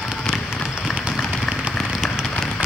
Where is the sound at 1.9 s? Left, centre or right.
Centre.